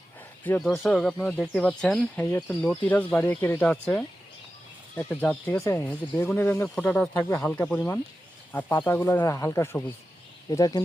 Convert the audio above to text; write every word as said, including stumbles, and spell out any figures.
প্রিয় দর্শক, আপনারা দেখতে পাচ্ছেন এই হচ্ছে লতিরাজ বাড়ি একের, এটা হচ্ছে একটা জাত, ঠিক আছে। এই যে বেগুনি রঙের ফোটাটা থাকবে হালকা পরিমাণ, আর পাতাগুলো হালকা সবুজ। এটা কিন্তু।